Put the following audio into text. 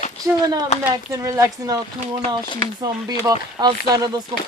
Chilling out, maxing, relaxing, all cool, and all shooting some b-ball outside of the school.